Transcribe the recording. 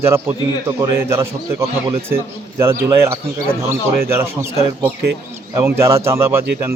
যারা প্রতিনিধিত্ব করে, যারা সত্যের কথা বলেছে, যারা জুলাইয়ের আকাঙ্ক্ষাকে ধারণ করে, যারা সংস্কারের পক্ষে এবং যারা চাঁদাবাজি।